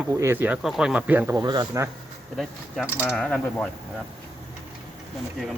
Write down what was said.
ปูเอเสียก็ค่อยมาเปลี่ยนกับผมแล้วกันนะ จะได้จะมาหากันบ่อยๆนะครับ ได้มาเจอกัน